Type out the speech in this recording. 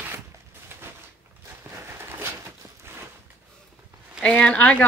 And I